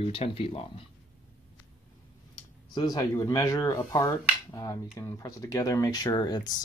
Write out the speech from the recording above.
10 feet long. So this is how you would measure a part. You can press it together, make sure it's